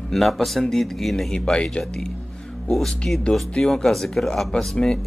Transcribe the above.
नापसंदीदगी नहीं पाई जाती। वो उसकी दोस्तियों का जिक्र आपस में।